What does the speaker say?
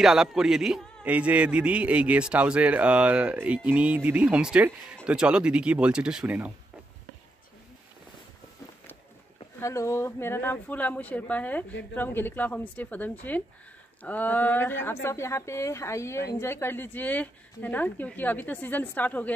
আলাপ করিয়ে দিই। এই যে দিদি, এই গেস্ট হাউসের ইনি দিদি হোমস্টের। তো চলো দিদি কি বলছে একটু শুনে নাও। हेलो, मेरा नाम फूलामू शेरपा है, फ्रॉम गेलिकला होम स्टे पदमचेन। और आप सब यहाँ पे आइए, एंजॉय कर लीजिए, है ना, क्योंकि अभी तो सीज़न स्टार्ट हो गया।